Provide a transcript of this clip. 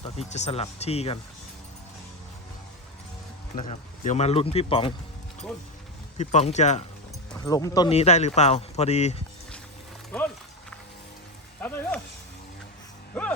ตอนนี้จะสลับที่กัน นะครับ เดี๋ยวมาลุ้นพี่ป๋อง พี่ป๋องจะ ล้มต้นนี้ได้หรือเปล่า พอดี ทำเลย.